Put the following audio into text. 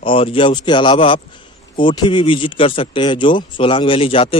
और या उसके अलावा आप कोठी भी विजिट कर सकते हैं, जो सोलांग वैली जाते